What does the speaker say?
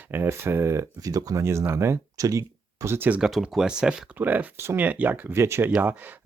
W Widoku na Nieznane, czyli pozycje z gatunku SF, które w sumie, jak wiecie, ja